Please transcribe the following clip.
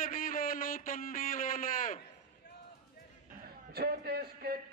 भी बोलूं तुम भी बोलो। जो देश के।